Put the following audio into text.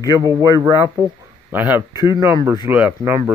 Giveaway raffle. I have two numbers left, number